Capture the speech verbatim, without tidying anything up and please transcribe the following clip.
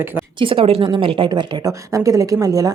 വെക്കുക. ചീസൊക്കെ അവിടെ ഇരുന്ന് ഒന്ന് മെൽറ്റായിട്ട് വരട്ടെ കേട്ടോ. നമുക്കിതിലേക്ക് മല്ലിയില.